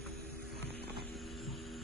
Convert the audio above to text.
(no speech)